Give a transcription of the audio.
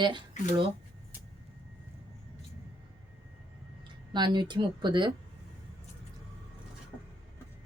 Blue 430.